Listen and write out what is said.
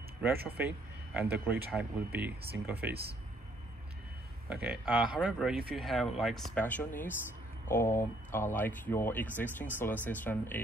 retrofit, and the grid type would be single phase. Okay, however, if you have like special needs or like your existing solar system